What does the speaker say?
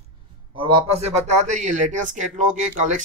और वापस से बता दें, ये लेटेस्ट कैटलॉग है, कलेक्शन।